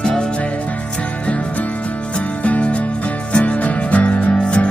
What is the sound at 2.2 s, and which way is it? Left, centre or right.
Music, left.